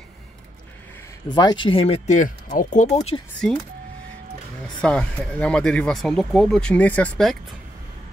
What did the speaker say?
Vai te remeter ao Cobalt, sim. Essa é uma derivação do Cobalt nesse aspecto.